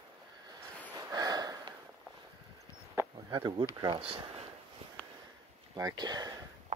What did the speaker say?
We had a woodgrouse like.